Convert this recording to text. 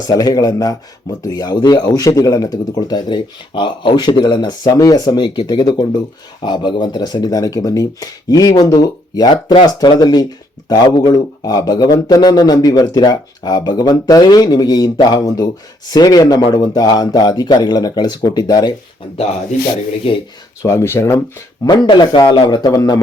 ಸಲಹೆಗಳನ್ನು ಮತ್ತು ಯಾವುದೇ ಔಷಧಿಗಳನ್ನು ತೆಗೆದುಕೊಳ್ತಾ ಇದ್ದರೆ ಆ ಔಷಧಿಗಳನ್ನು ಸಮಯ ಸಮಯಕ್ಕೆ ತೆಗೆದುಕೊಂಡು ಆ ಭಗವಂತನ ಸನ್ನಿಧಾನಕ್ಕೆ ಬನ್ನಿ. ಈ ಒಂದು ಯಾತ್ರಾ ಸ್ಥಳದಲ್ಲಿ ತಾವುಗಳು ಆ ಭಗವಂತನನ್ನು ನಂಬಿ ಬರ್ತೀರಾ. ಆ ಭಗವಂತನೇ ನಿಮಗೆ ಇಂತಹ ಒಂದು ಸೇವೆಯನ್ನು ಮಾಡುವಂತಹ ಅಂತಹ ಅಧಿಕಾರಿಗಳನ್ನು ಕಳಿಸಿಕೊಟ್ಟಿದ್ದಾರೆ. ಅಂತಹ ಅಧಿಕಾರಿಗಳಿಗೆ ಸ್ವಾಮಿ ಶರಣಂ. ಮಂಡಲ ಕಾಲ ವ್ರತವನ್ನು.